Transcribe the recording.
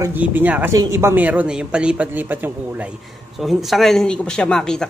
RGB niya. Kasi yung iba meron eh, yung palipat-lipat yung kulay. So sa ngayon hindi ko pa siya makita.